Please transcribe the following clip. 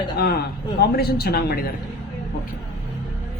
Combination ಚೆನ್ನಾಗಿ ಮಾಡಿದ್ದಾರೆ. Okay.